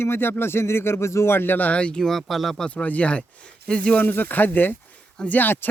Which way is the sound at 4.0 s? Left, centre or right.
Left.